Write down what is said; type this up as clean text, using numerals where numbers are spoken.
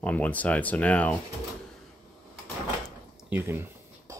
on one side. So now you can pull